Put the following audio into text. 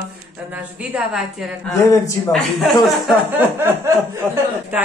náš vydavateľ. Neviem, či ma vydal. Tak.